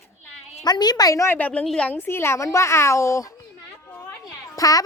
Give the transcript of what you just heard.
มันมีใบน้อยแบบเหลืองๆสิล่ะมันว่าเอา พา